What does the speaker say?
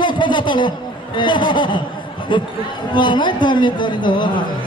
खोजतड़े। नहीं तोरनी तोरनी तो।